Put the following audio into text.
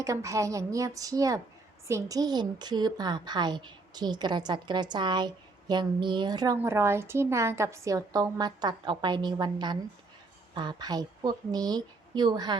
กำแพงอย่างเงียบเชียบ สิ่งที่เห็นคือป่าไผ่ที่กระจัดกระจาย ยังมีร่องรอยที่นางกับเสี่ยวตงมาตัดออกไปในวันนั้น ป่าไผ่พวกนี้อยู่ห่าง